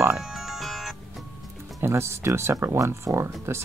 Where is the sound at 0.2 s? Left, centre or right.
Centre.